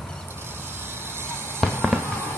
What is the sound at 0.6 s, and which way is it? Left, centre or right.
Vehicle, right.